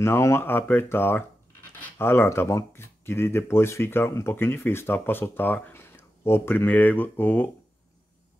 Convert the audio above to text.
Não apertar a lã, tá bom? Que depois fica um pouquinho difícil, tá? Para soltar o primeiro, o